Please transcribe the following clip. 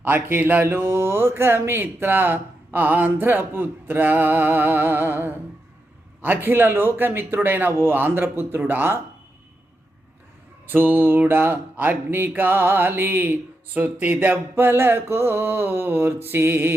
అఖిల లోకమిత్ర ఆంధ్రపుత్ర, అఖిల లోకమిత్రుడైన ఓ ఆంధ్రపుత్రుడా, చూడ అగ్నికాలి సుత్తి దెబ్బల కోర్చి.